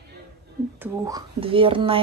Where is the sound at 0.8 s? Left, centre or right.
Centre.